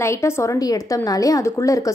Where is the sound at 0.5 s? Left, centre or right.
Left.